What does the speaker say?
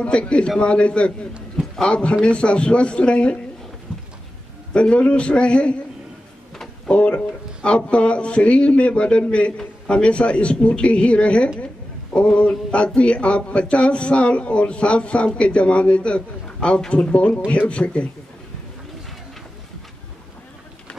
तक के ज़माने तक आप हमेशा स्वस्थ रहे, तंदुरुस्त रहे और आपका शरीर में, बदन में हमेशा स्फूर्ति ही रहे, और ताकि आप 50 साल और 60 साल के ज़माने तक आप फुटबॉल खेल सकें।